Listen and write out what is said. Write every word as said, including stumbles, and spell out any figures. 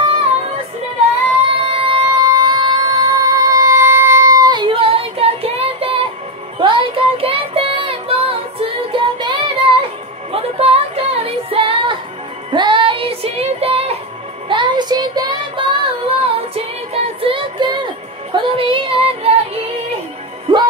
もしれない。追いかけて追いかけてもつかめないものばかりさ。愛して愛しても近づくほど見えない。